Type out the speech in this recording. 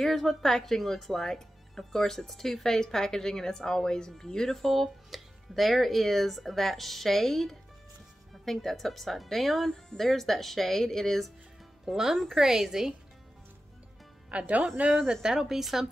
Here's what the packaging looks like. Of course, it's Too Faced packaging and it's always beautiful. There is that shade. I think that's upside down. There's that shade. It is Plum Crazy. I don't know that that'll be something.